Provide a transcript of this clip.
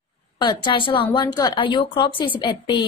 เปิดใจฉลองวันเกิดอายุครบ 41 ปี